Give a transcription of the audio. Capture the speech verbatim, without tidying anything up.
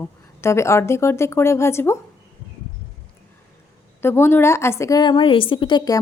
তবে অর্ধেক অর্ধেক করে ভাজবো। তো বন্ধুরা, আজকের আমার রেসিপিটা কেমন?